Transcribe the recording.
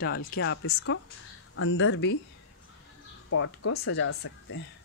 डाल के आप इसको अंदर भी पॉट को सजा सकते हैं।